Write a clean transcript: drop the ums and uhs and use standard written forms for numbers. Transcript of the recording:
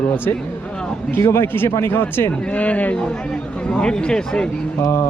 আছে। কি গো ভাই, কিসে পানি খাওয়াচ্ছেন?